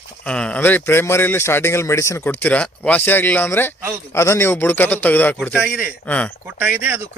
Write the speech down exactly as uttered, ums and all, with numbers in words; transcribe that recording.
ಹಾ, ಅಂದ್ರೆ ಪ್ರೈಮರಿಯಲ್ಲಿ ಸ್ಟಾರ್ಟಿಂಗ್ ಅಲ್ಲಿ ಮೆಡಿಸಿನ್ ಕೊಡ್ತೀರಾ, ವಾಸಿ ಆಗ್ಲಿಲ್ಲ ಅಂದ್ರೆ ಹೌದು. ಅದನ್ನ ನೀವು ಬುಡಕತ್ತ ತೆಗೆದು ಹಾಕ್ಬಿಡ್ತೀರಾ? ಕೊಟ್ಟಾಗಿದೆ. ಹಾ. ಕೊಟ್ಟಾಗಿದೆ ಅದು.